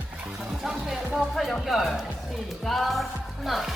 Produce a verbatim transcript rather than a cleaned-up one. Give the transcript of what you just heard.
이 상태에서 팔 연결. 시작. 하나.